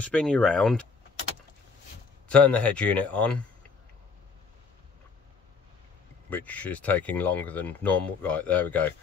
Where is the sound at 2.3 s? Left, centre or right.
Centre.